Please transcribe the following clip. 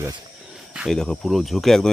গেছে। এই দেখো পুরো ঝুঁকে একদম।